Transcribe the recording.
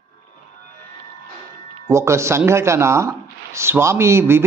ఒక సంఘటన స్వామి.